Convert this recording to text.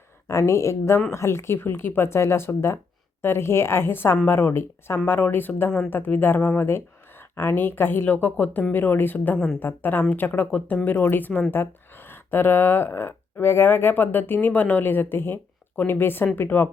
आणि एकदम हलकी फुलकी पचायलासुद्धा. तर हे आहे सांबारवडी. सांबारवडीसुद्धा म्हणतात विदर्भामध्ये आणि काही लोक कोथिंबीर वडीसुद्धा म्हणतात. तर आमच्याकडं कोथिंबीर वडीच म्हणतात. तर वेगळ्या वेगळ्या पद्धतीने बनवले जाते हे. कोणी बेसन पीठ.